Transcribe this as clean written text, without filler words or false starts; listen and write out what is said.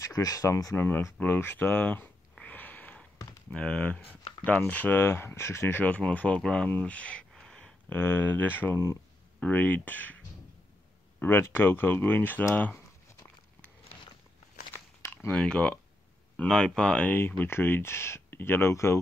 Chrysanthemum of Blue Star. Dancer, 16 shorts, 104 grams. This one reads Red Cocoa Green Star. And then you got Night Party, which reads Yellow